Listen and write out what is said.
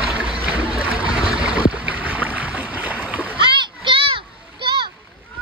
Alright, go! Go!